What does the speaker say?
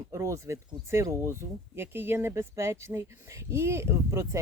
Розвитку цирозу, який є небезпечний, і в процесі.